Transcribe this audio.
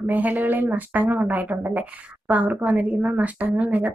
മേഖലകളിൽ നഷ്ടങ്ങൾ ഉണ്ടായിട്ടുണ്ടല്ലേ. അപ്പോൾ അവർക്ക് വന്നിരിക്കുന്ന നഷ്ടങ്ങൾ നികത്താൻ.